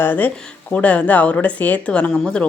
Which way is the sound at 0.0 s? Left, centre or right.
Left.